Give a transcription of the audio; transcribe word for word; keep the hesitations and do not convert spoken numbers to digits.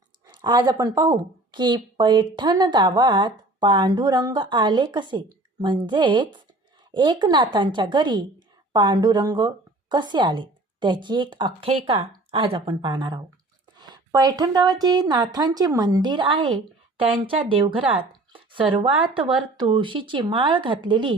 आज आपण पाहू की पैठण गावात पांडुरंग आले कसे, म्हणजेच एकनाथांच्या घरी पांडुरंग कसे आले, त्याची एक आख्यायिका आज आपण पाहणार आहोत. पैठण गावात जे नाथांचे मंदिर आहे त्यांच्या देवघरात सर्वात वर तुळशीची माळ घातलेली.